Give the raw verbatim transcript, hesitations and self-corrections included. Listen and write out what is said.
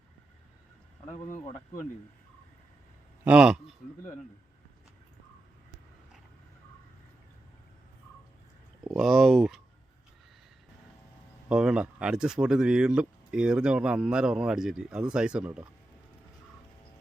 അവിടെ ഒന്ന് ഉടക്ക് വേണ്ടി. ആണോ? വെള്ളത്തിൽ വരണ്ട്. വാവ്, ഓ വേണ്ട, അടിച്ച സ്പോട്ടിൽ നിന്ന് വീണ്ടും എറിഞ്ഞ ഒരെണ്ണം അന്നേരം ഒരെണ്ണം അടിച്ചിട്ട് അത് സൈസ് ഉണ്ട് കേട്ടോ.